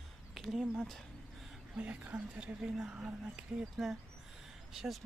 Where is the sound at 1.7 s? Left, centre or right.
Centre.